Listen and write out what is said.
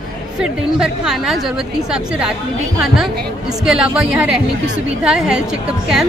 फिर दिन भर खाना, ज़रूरत के हिसाब से रात में भी खाना। इसके अलावा यहाँ रहने की सुविधा है, health checkup camp.